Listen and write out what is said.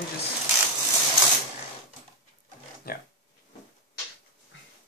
Just yeah.